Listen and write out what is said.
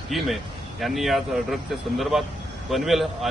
Team आहे, यांनी आज ड्रग्सच्या संदर्भात पनवेल.